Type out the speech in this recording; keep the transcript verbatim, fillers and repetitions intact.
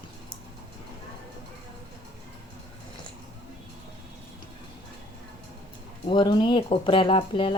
वरूनही कोपऱ्याला आपल्याला.